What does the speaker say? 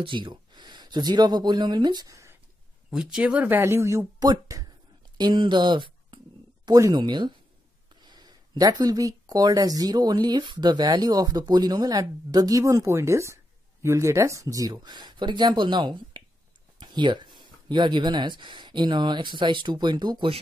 0. So 0 of a polynomial means whichever value you put in the polynomial, that will be called as 0 only if the value of the polynomial at the given point is, you will get as 0. For example, now here you are given as in exercise 2.2 question.